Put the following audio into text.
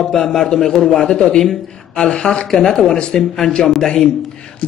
به مردم غور وعده دادیم، الحق که نتوانستیم انجام دهیم.